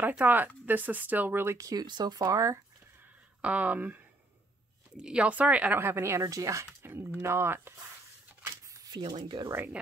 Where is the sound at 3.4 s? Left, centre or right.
Right.